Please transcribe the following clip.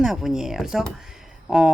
화분이에요. 그래서